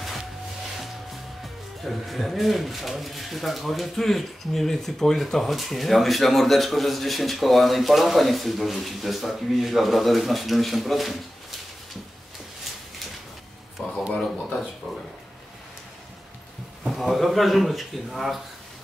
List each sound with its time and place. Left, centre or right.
1.9 s speech: centre
13.8 s a sound: left
16.8 s speech: centre